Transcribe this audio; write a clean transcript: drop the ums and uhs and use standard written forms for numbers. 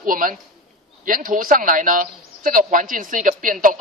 我们沿途上来呢，这个环境是一个变动。